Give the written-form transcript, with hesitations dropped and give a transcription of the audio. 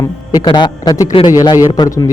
ఇక్కడ రతిక్రీడ ఎలా ఏర్పడుతుంది?